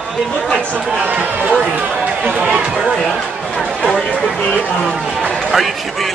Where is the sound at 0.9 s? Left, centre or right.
Right.